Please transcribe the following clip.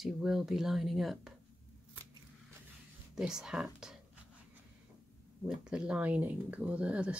You will be lining up this hat with the lining or the other